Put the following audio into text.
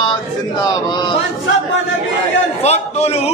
जिंदाबाद।